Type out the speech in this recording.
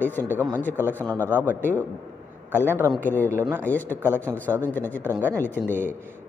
డీసెంట్గా మంచి కలెక్షన్లను రాబట్టి కళ్యాణ్ రామ్ కెరీర్లోనే హైయెస్ట్ కలెక్షన్లు సాధించిన చిత్రంగా నిలిచింది.